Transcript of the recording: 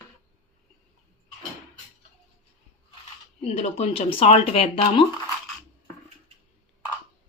ఇందులో కొంచెం సాల్ట్ వేద్దాము.